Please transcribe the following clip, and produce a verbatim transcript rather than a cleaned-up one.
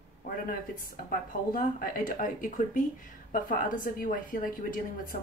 Or I don't know if it's a bipolar, I, I, I, it could be. But for others of you, I feel like you were dealing with someone.